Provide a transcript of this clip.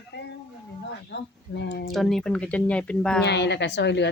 แต่ยังน้อยๆเนาะ แม่น ตอนนี้เพิ่นก็จนใหญ่เป็นบ่าว ใหญ่แล้วก็ช่วยเหลือ